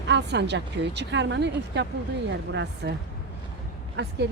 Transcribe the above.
Alsancak Köyü. Çıkarmanın ilk yapıldığı yer burası. Askeri.